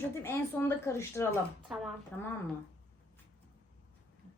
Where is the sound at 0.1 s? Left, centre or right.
Centre.